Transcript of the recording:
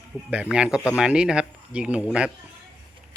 รูปแบบงานก็ประมาณนี้นะครับ ยิงหนูนะครับ